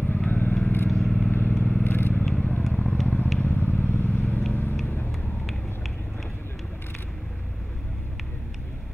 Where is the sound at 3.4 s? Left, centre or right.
Left.